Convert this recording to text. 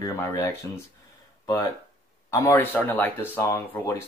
Hear my reactions, but I'm already starting to like this song for what he's